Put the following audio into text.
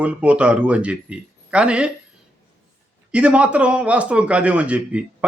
కోల్పోతారు అని చెప్పి. కానీ ఇది మాత్రం వాస్తవం కాదేమో అని చెప్పి.